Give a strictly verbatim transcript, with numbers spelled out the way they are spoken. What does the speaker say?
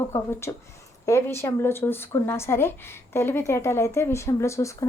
చెప్పుకోవచ్చు. ఏ విషయంలో చూసుకున్నా సరే తెలివితేటలు అయితే విషయంలో చూసుకున్న.